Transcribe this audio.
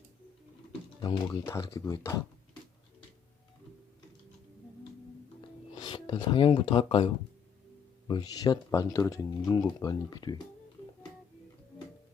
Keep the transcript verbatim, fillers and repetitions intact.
양고기 다섯 개 구했다. 일단 상향부터 할까요? 어, 씨앗 많이 떨어져 있는 이런 거 많이 필요해.